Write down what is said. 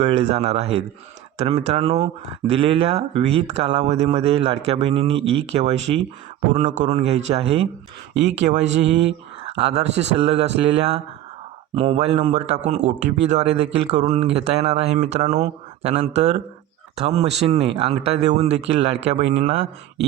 वगळले जाणार आहेत. तर मित्रांनो, दिलेल्या विहित कालावधीमध्ये लाडक्या बहिणींनी eKYC पूर्ण करून घ्यायची आहे. eKYC ही आधारशी संलग्न असलेल्या मोबाईल नंबर टाकून OTPद्वारे देखील करून घेता येणार आहे मित्रांनो. त्यानंतर थंब मशीनने अंगठा देऊन देखील लाडक्या बहिणींना.